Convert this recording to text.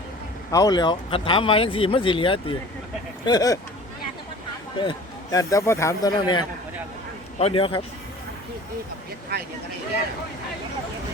เอาแล้วคันถามมาจังซี่มันสิเหลือติ แต่พอถามตอนนั้นเนี่ย เอาเดี๋ยวครับ คือกับเพชรไทยเดี๋ยวก็ได้